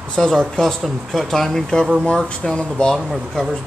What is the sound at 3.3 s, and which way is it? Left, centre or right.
Speech, centre.